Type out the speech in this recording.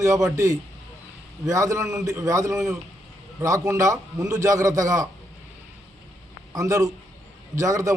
కాబట్టి వ్యాధులను రాకుండా ముందు జాగ్రత్తగా అందరూ జాగ్రత్త.